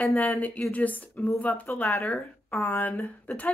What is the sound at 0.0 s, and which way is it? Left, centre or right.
A woman's voice, left.